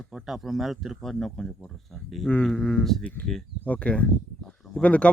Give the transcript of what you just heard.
போட்டு அப்புறம் மேலே திருப்ப இன்னும் கொஞ்சம் போடுறோம் சார். ம் ம் சிவிக்கு. ஓகே. அப்புறம் இப்போ இந்த.